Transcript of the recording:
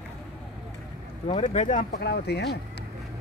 तू हमरे भेजा, हम पकड़ावत ही हैं।